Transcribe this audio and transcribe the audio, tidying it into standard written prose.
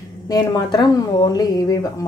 నేను మాత్రం ఓన్లీ ఇవి.